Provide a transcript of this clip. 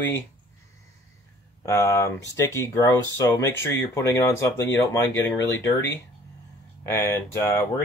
Sticky, gross, so make sure you're putting it on something you don't mind getting really dirty. And we're